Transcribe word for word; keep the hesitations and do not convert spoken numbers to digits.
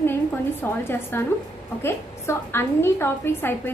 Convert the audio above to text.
నేను కొన్ని సాల్వ్ చేస్తాను. ఓకే, సో అన్ని టాపిక్స్ అయిపోయిన.